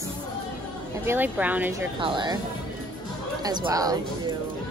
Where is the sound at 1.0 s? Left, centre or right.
Centre.